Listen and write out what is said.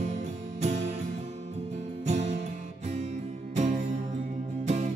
(no speech)